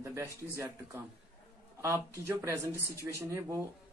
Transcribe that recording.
The best is yet to come. आपकी जो present situation है वो।